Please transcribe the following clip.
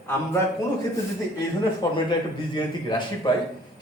আমরা কোনো ক্ষেত্রে যদি এই ধরনের ফরম্যাটের একটা বীজগাণিতিক রাশি পাই,